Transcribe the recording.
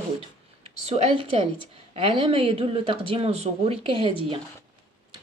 السؤال الثالث: على ما يدل تقديم الزهور كهدية؟